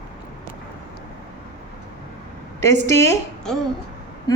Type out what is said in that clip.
Tasty.